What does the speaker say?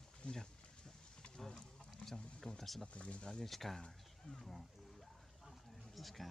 អញ្ចឹងចង់ទូតែស្ដាប់ទៅយើងឆ្កាឆ្កា។